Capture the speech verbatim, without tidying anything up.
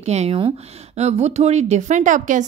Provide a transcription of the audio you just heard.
आई हूँ वो थोड़ी डिफरेंट आप कह।